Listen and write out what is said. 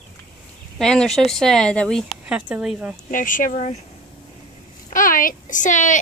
Man, they're so sad that we have to leave them. They're shivering. Alright, so